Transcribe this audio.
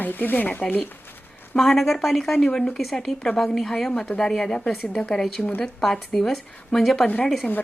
माहिती देण्यात आली. महानगरपालिका निवडणुकीसाठी प्रभागनिहाय मतदार याद्या प्रसिद्ध करायची मुदत 5 दिवस म्हणजे 15 डिसेंबर.